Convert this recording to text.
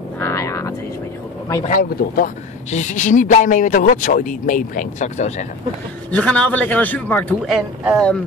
Nou ja, het is een beetje goed hoor. Maar je begrijpt wat ik bedoel, toch? Ze is niet blij mee met de rotzooi die het meebrengt, zal ik het zo zeggen. Dus we gaan nou even lekker naar de supermarkt toe. En